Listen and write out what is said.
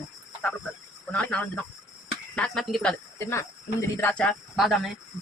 சாப்பிடக்கூடாது. ஒரு நாளைக்கு நாலஞ்சு தான். ஸ்நாக்ஸ் மாதிரி திங்கக்கூடாது, தெரியுமா? முந்திரி, திராட்சை, பாதாம்.